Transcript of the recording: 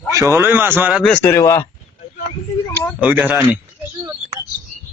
সকলেই মাছ মারাত ব্যস্ত রে বা। ওই দেখরানি।